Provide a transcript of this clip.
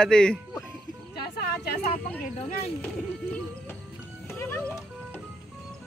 Hati. Jasa penggendongan.